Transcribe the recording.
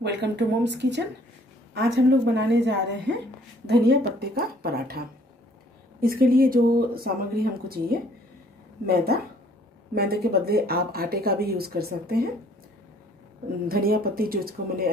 Welcome to mom's kitchen. आज हम लोग बनाने जा रहे हैं धनिया पत्ते का पराठा। इसके लिए जो सामग्री हमको चाहिए, मैदा। मैदे के बदले आप आटे का भी यूज़ कर सकते हैं। धनिया पत्ती जो इसको मैंने